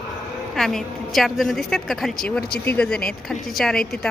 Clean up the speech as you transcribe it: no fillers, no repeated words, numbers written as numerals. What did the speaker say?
आम्ही चार जण दिसतात का खालची? वरची तिघ जण आहेत, खालची चार आहेत तिथं.